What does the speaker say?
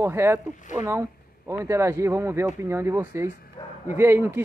Correto ou não? Vamos interagir, vamos ver a opinião de vocês e ver aí em que